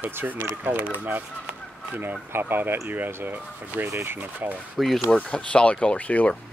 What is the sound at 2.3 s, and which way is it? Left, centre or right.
Speech, right.